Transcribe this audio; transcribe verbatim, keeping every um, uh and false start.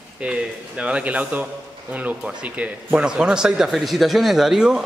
Eh, la verdad que el auto, un lujo, así que... Bueno, Jonás Saita, felicitaciones, Darío.